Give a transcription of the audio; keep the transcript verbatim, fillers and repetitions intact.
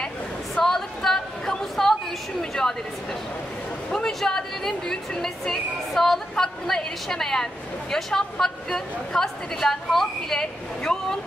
Sağlıkta kamusal dönüşüm mücadelesidir. Bu mücadelenin büyütülmesi, sağlık hakkına erişemeyen, yaşam hakkı kastedilen halk ile yoğun.